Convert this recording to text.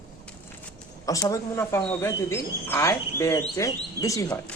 অস্বাভাবিক মুনাফা হবে যদি আয় ব্যয়ের চেয়ে বেশি হয়।